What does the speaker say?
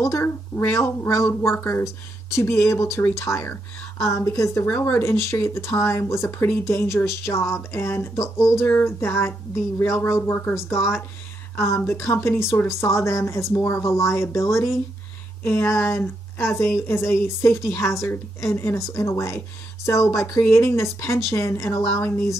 Older railroad workers to be able to retire, because the railroad industry at the time was a pretty dangerous job, and the older that the railroad workers got, the company sort of saw them as more of a liability and as a safety hazard in a way. So by creating this pension and allowing these